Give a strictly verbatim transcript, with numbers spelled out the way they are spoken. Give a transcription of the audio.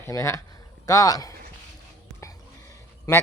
เห็นไหมฮะ ก็ แม็ก